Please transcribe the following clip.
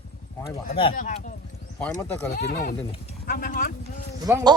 หอยบ่ แม่ หอยมันตะกะกินแล้วหมดเลยนี่ เอาแม่หอม ระวัง